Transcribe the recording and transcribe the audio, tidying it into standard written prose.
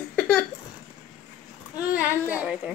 Yeah, right there.